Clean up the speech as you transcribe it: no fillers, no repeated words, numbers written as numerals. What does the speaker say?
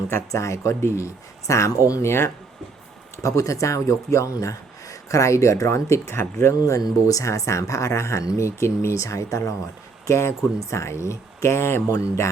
กัจจายก็ดีสามองค์เนี้ย พระพุทธเจ้ายกย่องนะ ใครเดือดร้อนติดขัดเรื่องเงินบูชาสามพระอรหันต์มีกินมีใช้ตลอด แก้คุณไสยแก้มนต์ด